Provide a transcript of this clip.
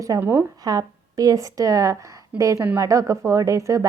Happiest days అనమాట ఒక 4 days.